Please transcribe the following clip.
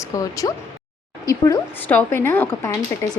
చేసుకోవచ్చు. ఇప్పుడు స్టవ్ పైన ఒక ప్యాన్ పెట్టేసి.